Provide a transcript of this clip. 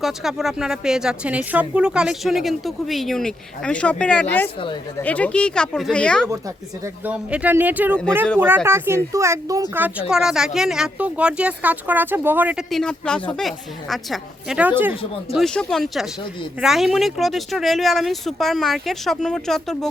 গজ কাপড় আপনারা পেয়ে যাচ্ছেন। এই সবগুলো কালেকশনই কিন্তু খুবই ইউনিক। আমি শপের অ্যাড্রেস, এটা কি কাপড় ভাইয়া? নেটের উপর থাকতেছে, এটা একদম এটা নেটের উপরে পুরাটা কিন্তু একদম কাজ করা। দেখেন এত গর্জিয়াস কাজ করা আছে। বহর এটা 3 হাত প্লাস হবে। আচ্ছা, এটা হচ্ছে 250। Rahimoni cloth store, railway Alamin super market, shop number 74।